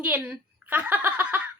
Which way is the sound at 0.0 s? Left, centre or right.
Centre.